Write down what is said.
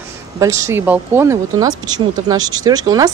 Большие балконы. Вот у нас почему-то в нашей четверочке... У нас